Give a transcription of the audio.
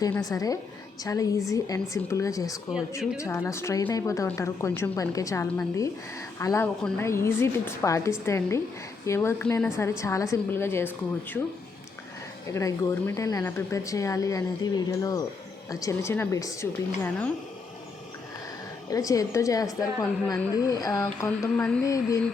అయినా సరే చాలా ఈజీ అండ్ సింపుల్గా చేసుకోవచ్చు. చాలా స్ట్రెయిన్ అయిపోతూ ఉంటారు కొంచెం పనికే చాలామంది. అలా అవ్వకుండా ఈజీ టిప్స్ పాటిస్తే అండి ఏ వర్క్నైనా సరే చాలా సింపుల్గా చేసుకోవచ్చు. ఇక్కడ గోరుమిఠాయిని ఎలా ప్రిపేర్ చేయాలి అనేది వీడియోలో చిన్న చిన్న బిట్స్ చూపించాను. ఇలా చేతితో చేస్తారు కొంతమంది. కొంతమంది దీనికి.